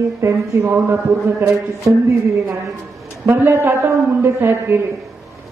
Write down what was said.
त्यांची भावना पूर्ण करायची संधी दिली नाही. भरल्या ताटावर मुंडे साहेब गेले.